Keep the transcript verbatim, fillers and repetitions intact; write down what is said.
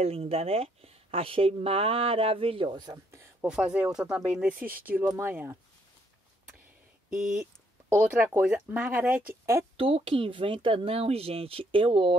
Linda, né? Achei maravilhosa. Vou fazer outra também nesse estilo amanhã. E outra coisa, Margarete, é tu que inventa? Não, gente, eu olho.